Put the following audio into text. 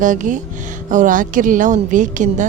ಹಾಗಾಗಿ ಅವ್ರು ಹಾಕಿರಲಿಲ್ಲ ಒಂದು ವೀಕಿಂದ.